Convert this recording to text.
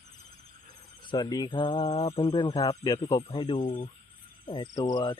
สวัสดีครับเพื่อนๆครับ เดี๋ยวพี่กบให้ดู ไอตัว